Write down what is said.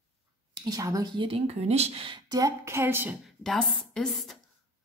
Ich habe hier den König der Kelche. Das ist